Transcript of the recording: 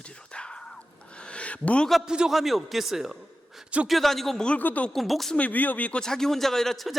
뭐가 부족함이 없겠어요? 쫓겨다니고 먹을 것도 없고 목숨의 위협이 있고 자기 혼자가 아니라 처자.